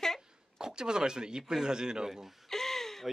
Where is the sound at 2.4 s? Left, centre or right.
Centre.